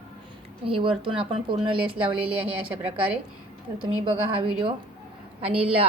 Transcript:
ही वरतून आपण पूर्ण लेस लावलेली आहे अशा प्रकारे. तर तुम्ही बघा हा व्हिडिओ आणि.